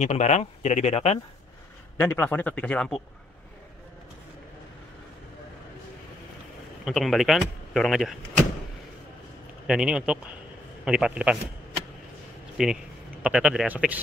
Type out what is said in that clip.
Nyimpen barang tidak dibedakan, dan di plafonnya tetap dikasih lampu. Untuk membalikan, dorong aja. Dan ini untuk melipat ke depan. Seperti ini, top letter dari Isofix.